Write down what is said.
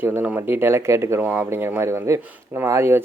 வந்து நம்ம டீட்டெயிலாக கேட்டுக்கிறோம் அப்படிங்கிற மாதிரி வந்து நம்ம ஆதி.